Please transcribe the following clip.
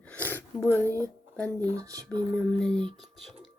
Burayı ben de hiç bilmiyorum nereye gideceğim.